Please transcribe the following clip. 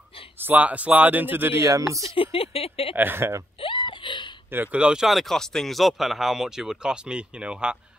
Slide into the DMs. You know, because I was trying to cost things up and how much it would cost me, you know,